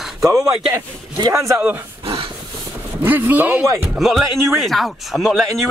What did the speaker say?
Go away, get your hands out of the... Go away. I'm not letting you in. Out. I'm not letting you